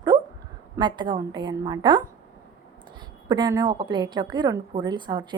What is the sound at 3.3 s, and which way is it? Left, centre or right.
A woman's voice, centre.